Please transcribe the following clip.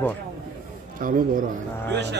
Bor. Kami bor. Ha.